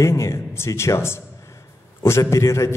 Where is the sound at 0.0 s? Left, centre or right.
Left.